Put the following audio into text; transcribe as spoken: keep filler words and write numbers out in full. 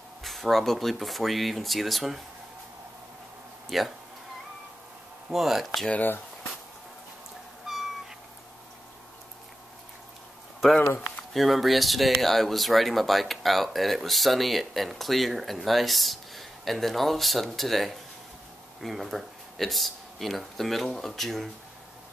Probably before you even see this one. Yeah. What, Jetta? But I don't know. You remember yesterday I was riding my bike out and it was sunny and clear and nice. And then all of a sudden today, you remember, it's, you know, the middle of June.